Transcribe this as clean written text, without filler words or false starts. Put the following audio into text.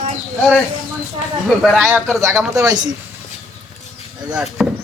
আরে রায় করে জায়গা মতো পাইছি। যাক।